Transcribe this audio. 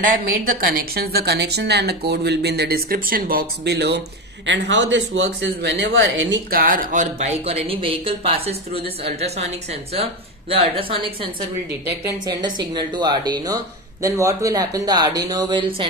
And I have made the connections. The connection and the code will be in the description box below. And how this works is whenever any car or bike or any vehicle passes through this ultrasonic sensor, the ultrasonic sensor will detect and send a signal to Arduino. Then what will happen, the Arduino will send